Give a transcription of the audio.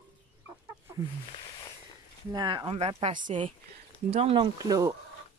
Là, on va passer dans l'enclos.